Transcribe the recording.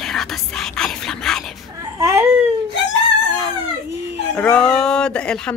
رضا إزاي؟ الف لام الف. ال راد. الحمد.